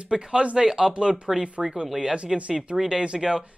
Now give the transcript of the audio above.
Because they upload pretty frequently. As you can see, 3 days ago,